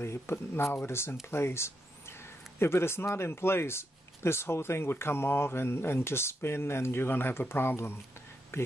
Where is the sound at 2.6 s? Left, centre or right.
Left.